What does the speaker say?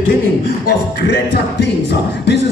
Beginning of greater things. This is